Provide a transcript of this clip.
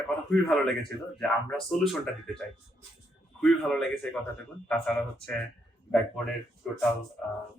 কথা খুবই ভালো লেগেছিল যে আমরা সলিউশনটা দিতে চাই, খুবই ভালো লেগেছে এই কথাটুকু। তাছাড়া হচ্ছে ব্যাকবোনের টোটাল।